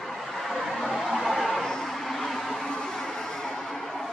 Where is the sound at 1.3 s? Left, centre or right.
Centre.